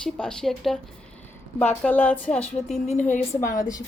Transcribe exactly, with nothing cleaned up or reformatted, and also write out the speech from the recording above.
পাশে একটা বাকালা আছে। আসলে তিন দিন হয়ে গেছে বাংলাদেশি।